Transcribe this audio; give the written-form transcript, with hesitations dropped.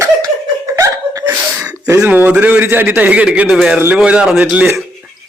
മോതിരം ഒരു ചാടിയിട്ട് അതിലേക്ക് എടുക്കുന്നുണ്ട്. വിരല് പോയത് അറിഞ്ഞിട്ടില്ല.